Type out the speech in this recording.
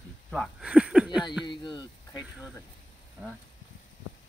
转。人家有一个开车的。啊。